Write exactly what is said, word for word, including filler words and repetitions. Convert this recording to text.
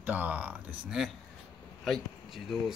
ターですね。はい、自動。